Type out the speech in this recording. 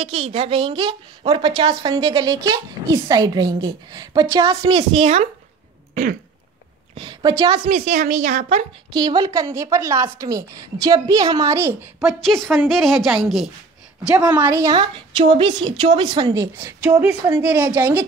के इधर रहेंगे और 50 फंदे गले के इस साइड रहेंगे। 50 में से हमें यहाँ पर केवल कंधे पर लास्ट में जब भी हमारे 25 फंदे रह जाएंगे, जब हमारे यहाँ 24 फंदे रह जाएंगे।